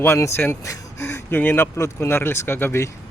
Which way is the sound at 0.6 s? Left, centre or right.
Left.